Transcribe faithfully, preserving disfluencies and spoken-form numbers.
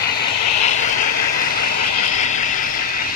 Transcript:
(no speech)